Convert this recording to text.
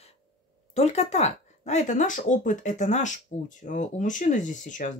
Только так. Да, это наш опыт, это наш путь. У мужчины здесь сейчас